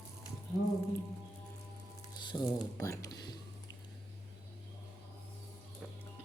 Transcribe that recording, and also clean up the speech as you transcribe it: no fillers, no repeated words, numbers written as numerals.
Super.